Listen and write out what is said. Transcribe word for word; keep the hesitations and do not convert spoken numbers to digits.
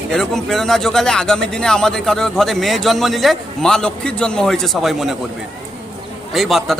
এরকম প্রেরণা জোগালে আগামী দিনে আমাদের কারোর ঘরে মেয়ে জন্ম নিলে মা লক্ষ্মীর জন্ম হয়েছে সবাই মনে করবে। এই বার্তাটা।